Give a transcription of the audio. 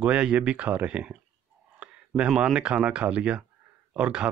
गोया ये भी खा रहे हैं। मेहमान ने खाना खा लिया और घर।